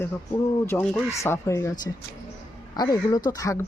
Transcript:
দেখো পুরো জঙ্গল সাফ হয়ে গেছে। আর এগুলো তো থাকবে।